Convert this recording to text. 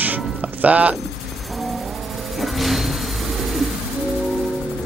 Like that.